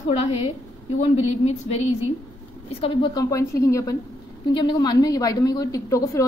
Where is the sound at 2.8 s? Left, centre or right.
Centre.